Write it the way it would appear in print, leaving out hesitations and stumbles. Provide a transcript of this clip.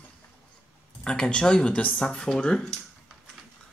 I can show you this subfolder.